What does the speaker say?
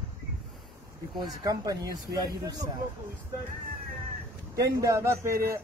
Because company yesu yalilusa. Tender bapele.